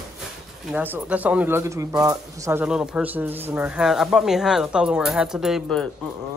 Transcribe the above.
And that's the only luggage we brought besides our little purses and our hat. I brought me a hat. I thought I was gonna wear a hat today, but.